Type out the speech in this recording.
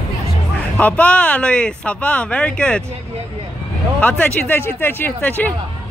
好棒啊，路易斯，好棒，very good。好，再去，再去，再去，再去。